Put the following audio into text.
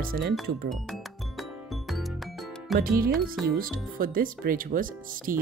Larsen and Toubro. Materials used for this bridge was steel